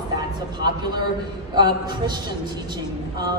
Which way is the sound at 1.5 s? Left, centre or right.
Centre.